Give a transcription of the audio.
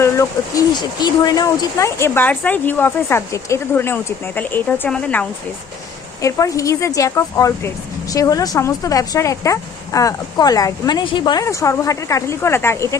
লোক কি ধরে নেওয়া উচিত নয়? A bird's eye view of a subject, এটা ধরে নেওয়া উচিত নয়। তাহলে এটা হচ্ছে আমাদের নাউন ফ্রেজ। এরপর he is a jack of all trades, সে হলো সমস্ত ব্যবসার একটা কলা, মানে সেই বলে না সর্বহাটের কাঠালি কলা, তার এটা।